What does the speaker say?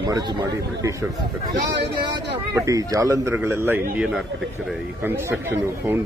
Merge ಮಾಡಿ Britishers ಕಟ್ಟಿಸಿದ್ರು. But ಈ ಜಾಲಂಧ್ರಗಳೆಲ್ಲ Indian architecture. ಈ ಕನ್ಸ್ಟ್ರಕ್ಷನ್.